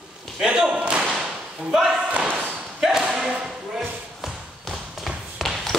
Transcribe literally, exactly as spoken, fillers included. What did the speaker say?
Wertung! Weiß! Kämpfen!